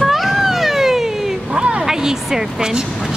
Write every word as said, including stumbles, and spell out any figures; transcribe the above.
Hi! Are you surfing?